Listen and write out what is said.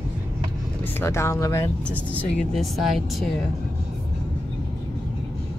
Let me slow down a little bit just to show you this side too.